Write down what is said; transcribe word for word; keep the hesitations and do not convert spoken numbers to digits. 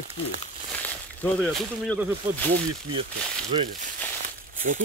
Смотри, а тут у меня даже под дом есть место, Женя. Вот тут.